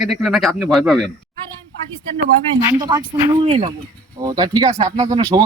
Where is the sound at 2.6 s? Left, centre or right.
Centre.